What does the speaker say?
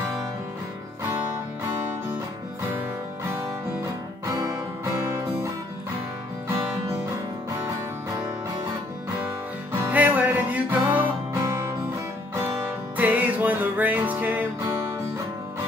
Hey, where did you go? Days when the rains came.